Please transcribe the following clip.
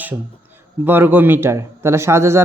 বর্গমিটার। তাহলে 7,000।